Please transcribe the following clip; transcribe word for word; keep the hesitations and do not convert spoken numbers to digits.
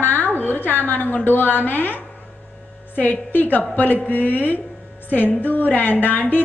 ஒரு சாமானும் கொண்டு போகாம. செட்டி கப்பலுக்கு செந்தூரன் தாண்டி.